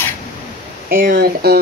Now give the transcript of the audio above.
And